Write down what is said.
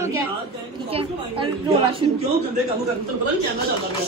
हो गया, ठीक है, और रोना शुरू। क्यों गंदे काम करते? पता नहीं कैमरा चलता।